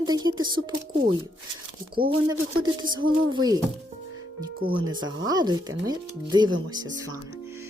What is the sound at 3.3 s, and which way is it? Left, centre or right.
Speech, centre.